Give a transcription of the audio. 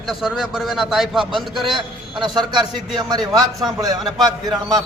એટલે સર્વે બર્વેના તાઇફા બંધ કરે અને સરકાર સીધી અમારી વાત સાંભળે અને પાક ધિરાણ માફ.